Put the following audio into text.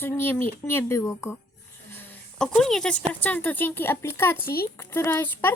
Nie było go. Ogólnie to sprawdzałem to dzięki aplikacji, która jest bardzo